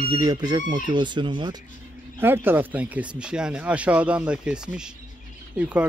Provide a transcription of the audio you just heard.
İlgili yapacak motivasyonum var. Her taraftan kesmiş. Yani aşağıdan da kesmiş. Yukarıdan.